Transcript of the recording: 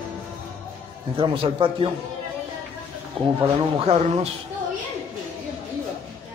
Entramos al patio, como para no mojarnos.